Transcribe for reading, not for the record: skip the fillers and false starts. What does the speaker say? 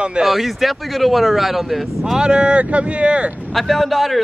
On this. Oh, he's definitely going to want to ride on this. Otter, come here. I found Otter.